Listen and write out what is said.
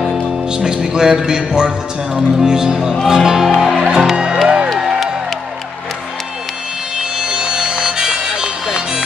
Just makes me glad to be a part of the town and the music life.